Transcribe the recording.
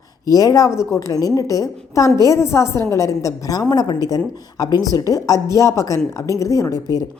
ஏழாவது கோட்டில் நின்றுட்டு தான் வேத சாஸ்திரங்கள் அறிந்த பிராமண பண்டிதன் அப்படின்னு சொல்லிட்டு அத்தியாபகன் அப்படிங்கிறது என்னுடைய பேர்.